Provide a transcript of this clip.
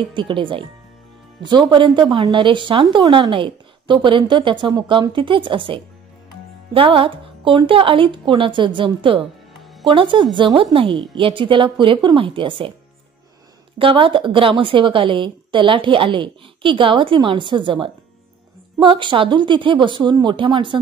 तिकडे जाई. जोपर्यंत भांडणारे शांत होणार नाहीत तोपर्यंत त्याचा मुक्काम तिथेच असे. गावात कोणत्या आळीत कोणाचं जमतं कोणाचं जमत नाही याची त्याला पुरेपूर माहिती असे. गावात ग्रामसेवक आले, तलाठी आले की गावातली माणसं जमत. मग शादूल तिथे बसून मोठ्या माणसांचं.